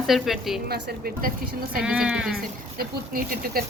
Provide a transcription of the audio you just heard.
মাছের পেটি। মাছের পেটটা কি সুন্দর সাইডে সাইডে দিয়েছে। পুতনি টুটুকের।